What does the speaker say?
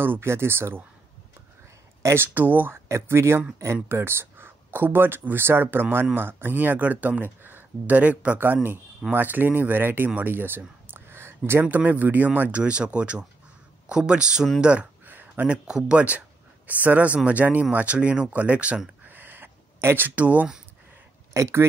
રૂપિયાથી શરૂ. H2O aquarium and pets. ખૂબ જ વિશાળ પ્રમાણમાં અહીં આગળ તમને દરેક પ્રકારની માછલીની વેરાયટી મળી જશે. જેમ તમે વિડીયોમાં જોઈ શકો છો, ખૂબ જ સુંદર અને ખૂબ જ સરસ મજાની માછલીનું collection H2O.